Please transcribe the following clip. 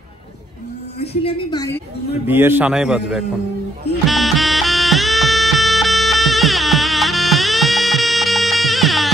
আসলে আমি বাইরে বিয়ের সানাই বাজবে এখন।